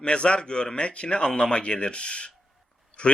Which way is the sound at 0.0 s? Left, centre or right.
Left.